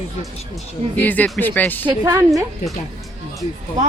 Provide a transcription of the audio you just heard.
175. Keten mi? Keten. %100.